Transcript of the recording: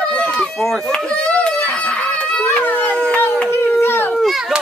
Fourth. Go.